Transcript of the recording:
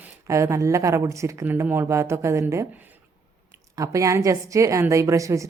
അത് നല്ല കറ പിടിച്ചിരിക്കുന്നുണ്ട്, മോൾ ഭാഗത്തൊക്കെ അതുണ്ട്. അപ്പോൾ ഞാൻ ജസ്റ്റ് എന്താ ഈ ബ്രഷ് വെച്ചിട്ട്.